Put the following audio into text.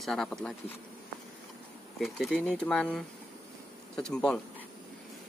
Bisa rapat lagi. Oke, jadi ini cuman sejempol.